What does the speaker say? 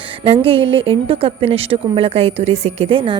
ನನಗೆ ಇಲ್ಲಿ 8 ಕಪ್ಪಿನಷ್ಟು ಕುಂಬಳಕಾಯಿ ತುರಿ ಸಿಕ್ಕಿದೆ. ನಾನು.